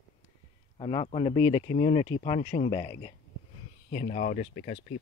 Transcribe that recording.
I'm not going to be the community punching bag, you know, just because people